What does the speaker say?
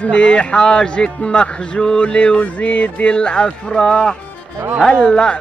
حاجك مخجولي وزيدي الأفراح، هلأ.